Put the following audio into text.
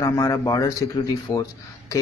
हमारा border security force.